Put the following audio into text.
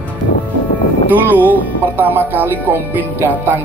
Dulu pertama kali Kombin datang.